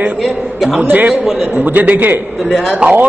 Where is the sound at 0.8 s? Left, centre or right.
Right.